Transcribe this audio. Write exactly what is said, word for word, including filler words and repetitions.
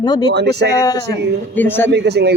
No, dito po sa Undecided kasi Binsan. Kami kasi ngayon.